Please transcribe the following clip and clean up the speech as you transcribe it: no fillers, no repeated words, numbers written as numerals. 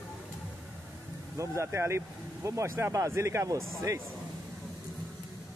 Vamos até ali, vou mostrar a Basílica a vocês.